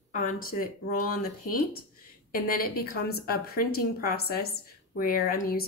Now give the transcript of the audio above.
Roll on the paint, and then it becomes a printing process where I'm using